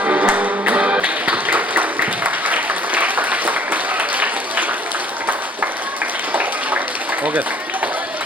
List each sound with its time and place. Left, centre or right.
0.0 s music: right